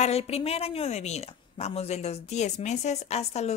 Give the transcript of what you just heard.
Para el primer año de vida, vamos de los 10 meses hasta los